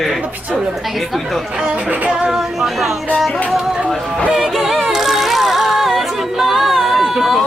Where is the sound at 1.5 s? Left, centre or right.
Right.